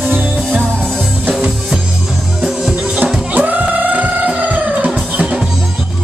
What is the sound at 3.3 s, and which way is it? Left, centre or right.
Music, right.